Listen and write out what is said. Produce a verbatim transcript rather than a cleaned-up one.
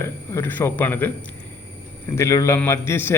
ഒരു ഷോപ്പാണിത്. ഇതിലുള്ള മദ്യശേഖരം.